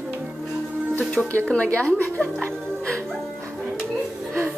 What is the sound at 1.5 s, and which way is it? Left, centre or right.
Speech, left.